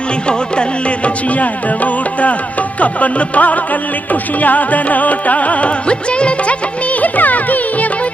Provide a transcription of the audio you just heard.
ಹೋಟಲ್ಲಿ ರುಚಿಯಾದ ಊಟ, ಕಬ್ಬನ್ನು ಪಾರ್ಕಲ್ಲಿ ಖುಷಿಯಾದ ನೋಟ. ಹುಚ್ಚೆಳ್ಳು ಚಟ್ನಿ ರಾಗಿಯ.